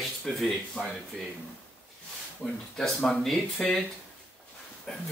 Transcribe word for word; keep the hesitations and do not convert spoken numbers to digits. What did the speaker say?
Rechts bewegt, meinetwegen. Und das Magnetfeld